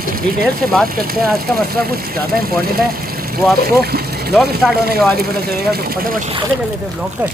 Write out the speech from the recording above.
Detail से बात करते हैं। आज का मसला कुछ ज़्यादा इंपॉर्टेंट है, वो आपको ब्लॉग स्टार्ट होने के बाद ही पता चलेगा। तो फटाफट से पहले कर लेते हैं ब्लॉग का।